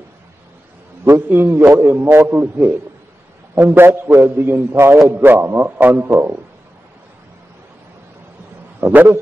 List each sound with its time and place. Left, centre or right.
1.0 s a man's voice: right
8.8 s a man's voice: right